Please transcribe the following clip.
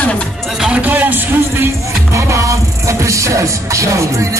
Gotta go, excuse me. Bye-bye. Up his chest, gentlemen.